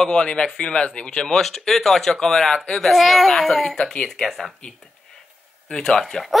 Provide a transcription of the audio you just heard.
Vlogolni, meg filmezni, úgyhogy most ő tartja a kamerát, ő beszél, látod, itt a két kezem, itt. Ő tartja.